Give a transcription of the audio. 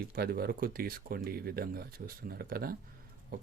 10 వరకు తీసుకోండి. ఈ విధంగా చూస్తున్నారు కదా.